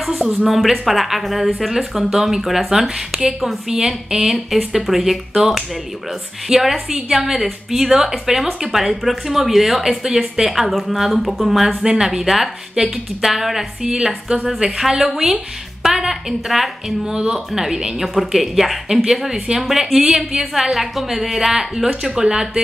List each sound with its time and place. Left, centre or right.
0.5 s speech: centre
2.7 s a woman's voice: centre
3.3 s a woman's voice: centre
6.5 s a woman's voice: centre
11.8 s a woman's voice: centre
17.1 s a woman's voice: centre